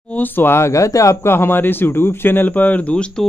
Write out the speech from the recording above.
स्वागत है आपका हमारे इस यूट्यूब चैनल पर। दोस्तों,